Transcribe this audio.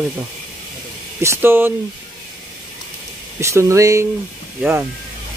Ito. Piston. Piston ring. Yan.